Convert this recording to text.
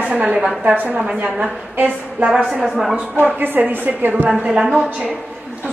Hacen al levantarse en la mañana es lavarse las manos, porque se dice que durante la noche